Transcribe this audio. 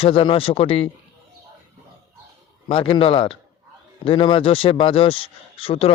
900 কোটি মার্কিন ডলার। 2 নম্বর জোসেফ বাজোস, 17।